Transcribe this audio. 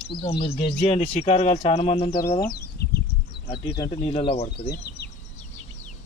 చూద్దాం, మీరు గెస్ చేయండి. షికారుగాలు చాలా మంది ఉంటారు కదా, అటు ఇటు అంటే నీళ్ళల్లో పడుతుంది.